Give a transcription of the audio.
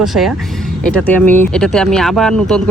বসাইয়া এটাতে আমি আবার নতুন।